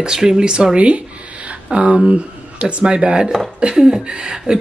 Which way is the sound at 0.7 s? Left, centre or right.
Right.